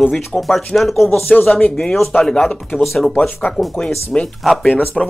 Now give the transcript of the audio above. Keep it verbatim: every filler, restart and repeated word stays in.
O vídeo compartilhando com você, os amiguinhos, tá ligado? Porque você não pode ficar com conhecimento apenas pra